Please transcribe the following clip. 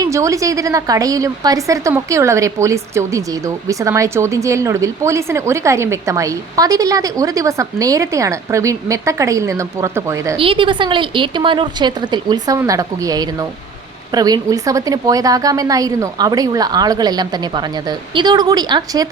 ജോലി ചെയ്തിരുന്ന കടയിലും പരിസരത്തുമൊക്കെയുള്ളവരെ പോലീസ് ചോദ്യം ചെയ്തു. വിശദമായ ചോദ്യം ചെയ്യലിനൊടുവിൽ പോലീസിന് ഒരു കാര്യം വ്യക്തമായി. പതിവില്ലാതെ ഒരു ദിവസം നേരത്തെയാണ് പ്രവീൺ മെത്തക്കടയിൽ നിന്നും പുറത്തുപോയത്. ഈ ദിവസങ്ങളിൽ ഏറ്റുമാനൂർ ക്ഷേത്രത്തിൽ ഉത്സവം നടക്കുകയായിരുന്നു. പ്രവീൺ ഉത്സവത്തിന് പോയതാകാമെന്നായിരുന്നു അവിടെയുള്ള ആളുകളെല്ലാം തന്നെ പറഞ്ഞത്. ഇതോടുകൂടി ആ ക്ഷേത്ര